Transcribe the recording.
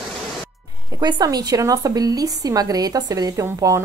E questa, amici, è la nostra bellissima Greta, se vedete un po'